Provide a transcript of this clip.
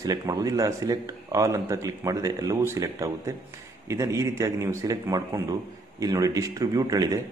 Select ಮಾಡ್ಬೋದು, ಇಲ್ಲ select all ಅಂತ ಕ್ಲಿಕ್ ಮಾಡಿದ್ರೆ ಎಲ್ಲವೂ ಸೆಲೆಕ್ಟ್ ಆಗುತ್ತೆ. ಇದನ್ನು ಈ ರೀತಿಯಾಗಿ ನೀವು ಸೆಲೆಕ್ಟ್ ಮಾಡಿಕೊಂಡು ಇಲ್ಲಿ ನೋಡಿ ಡಿಸ್ಟ್ರಿಬ್ಯೂಟ್ ಹೇಳಿದೆ.